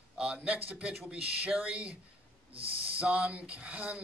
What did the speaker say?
Next to pitch will be Sherry Zonkeys.